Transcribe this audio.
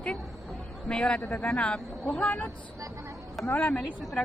Me ei ole teda täna kohanud. Me oleme lihtsalt praegu.